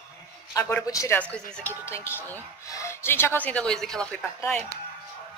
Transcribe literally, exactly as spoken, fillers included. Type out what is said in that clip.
Agora eu vou tirar as coisinhas aqui do tanquinho. Gente, a calcinha da Luísa que ela foi pra praia.